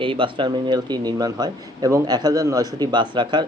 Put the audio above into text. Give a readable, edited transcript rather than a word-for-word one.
এই বাস টার্মিনালটি নির্মাণ হয় এবং 1900টি বাস রাখার।